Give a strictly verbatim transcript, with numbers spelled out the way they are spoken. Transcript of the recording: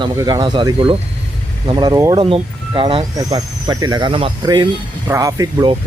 നമുക്ക് കാണാൻ സാധിക്കുള്ളൂ. നമ്മുടെ റോഡൊന്നും കാണാൻ പ- പറ്റില്ല, കാരണം അത്രയും ട്രാഫിക് ബ്ലോക്ക്.